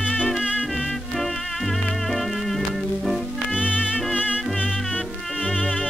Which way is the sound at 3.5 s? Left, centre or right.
Centre.